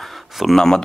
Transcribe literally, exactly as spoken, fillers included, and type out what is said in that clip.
सुनना मत।